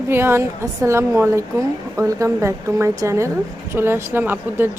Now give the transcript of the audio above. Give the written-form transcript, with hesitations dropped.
Everyone, আসসালামু আলাইকুম। Welcome back to my channel. চলে আসলাম আপুদের।